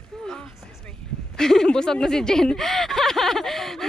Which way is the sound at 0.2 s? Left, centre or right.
Centre.